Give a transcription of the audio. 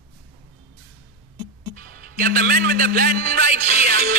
Got the man with the plan right here.